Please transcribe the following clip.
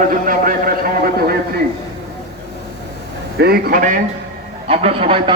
জন্য আমরা এখানে সমবেত হয়েছি। এই ক্ষণে আমরা সবাই।